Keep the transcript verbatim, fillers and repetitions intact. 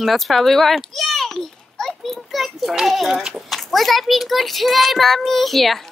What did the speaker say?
That's probably why. Yay! I being good today. Was I being good today, Mommy? Yeah.